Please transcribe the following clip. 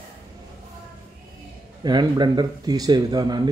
Hand blender తీసే విధానాన్ని.